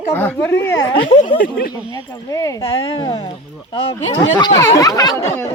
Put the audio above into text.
Ka ba ria.